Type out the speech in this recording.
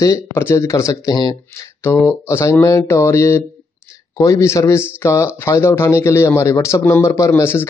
से परचेज कर सकते हैं। तो असाइनमेंट और ये कोई भी सर्विस का फ़ायदा उठाने के लिए हमारे व्हाट्सएप नंबर पर मैसेज।